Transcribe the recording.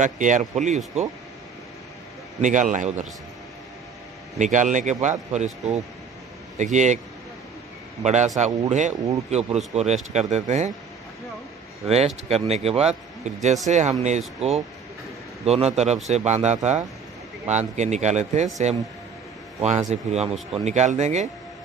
Carefully उसको निकालना है उधर से। निकालने के बाद फिर इसको देखिए एक बड़ा सा ऊड़ है, ऊड़ के ऊपर उसको रेस्ट कर देते हैं। रेस्ट करने के बाद फिर जैसे हमने इसको दोनों तरफ से बांधा था, बांध के निकाले थे, सेम वहाँ से फिर हम उसको निकाल देंगे।